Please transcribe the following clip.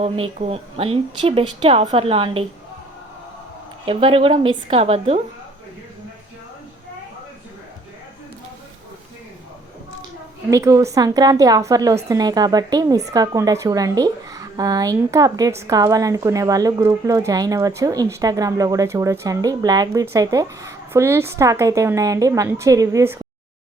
మీకు మంచి బెస్ట్ ఆఫర్లో అండి, ఎవ్వరు కూడా మిస్ కావద్దు. మీకు సంక్రాంతి ఆఫర్లు వస్తున్నాయి కాబట్టి మిస్ కాకుండా చూడండి. ఇంకా అప్డేట్స్ కావాలనుకునే వాళ్ళు గ్రూప్లో జాయిన్ అవ్వచ్చు, ఇన్స్టాగ్రామ్లో కూడా చూడొచ్చండి. బ్లాక్ బీడ్స్ అయితే ఫుల్ స్టాక్ అయితే ఉన్నాయండి. మంచి రివ్యూస్.